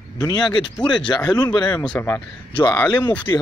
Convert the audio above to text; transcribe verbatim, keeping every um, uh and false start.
दुनिया के पूरे जाहिलून बने हुए मुसलमान, जो आलिम मुफ्ती।